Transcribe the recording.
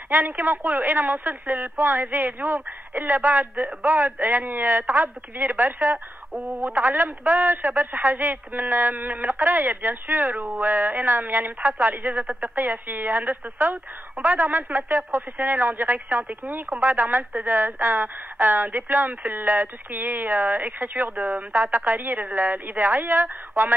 يعني كما نقولوا أنا ما وصلت لل point هذا اليوم الا بعد يعني تعب كبير برشا، وتعلمت برشا برشا حاجات من القراية bien sûr. وأنا يعني متحصله على الاجازة التطبيقية في هندسة الصوت، ومن بعد عملت master professionnel en direction technique، ومن بعد عملت un diplôme في tout ce qui est écriture de نتاع التقارير الإذاعية وعملت.